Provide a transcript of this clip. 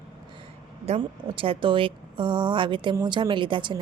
એકદમ ઓછા. તો એક આવી રીતે મોજા મેં લીધા છે.